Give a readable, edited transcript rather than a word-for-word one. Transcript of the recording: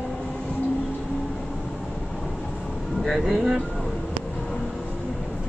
Daddy.